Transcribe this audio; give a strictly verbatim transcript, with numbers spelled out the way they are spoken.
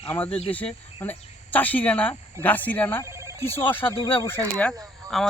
আমাদের দেশে মানে চাষিরা না, গাছিরা না, কিছু অসাধু ব্যবসায়ীরা। আমাদের।